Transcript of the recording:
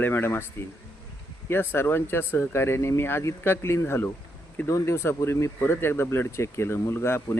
Madam असतील, या सर्वांच्या सहकार्याने मी आज इतका क्लीन झालो की 2 दिवसापूर्वी मी परत एकदा ब्लड चेक केलं. मुलगा पुण्या.